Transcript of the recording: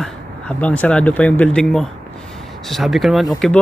Habang sarado pa yung building mo. So sabi ko naman, okay.